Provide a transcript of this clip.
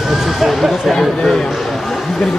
It's just we looked at him today. He's gonna get.